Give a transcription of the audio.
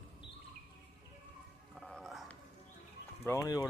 ப்ரௌனியோட.